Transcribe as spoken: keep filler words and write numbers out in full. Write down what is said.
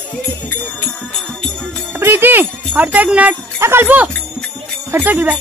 प्रीति हट एक मिनट, ए कल्पू हट एक।